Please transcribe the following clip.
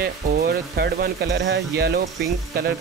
और third one colour है yellow pink colour.